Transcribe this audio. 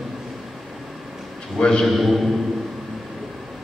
تواجه.